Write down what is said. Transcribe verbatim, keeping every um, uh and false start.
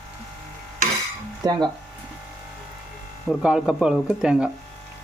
தேங்காய் ஒரு கால் கப் அளவுக்கு தேங்காய்.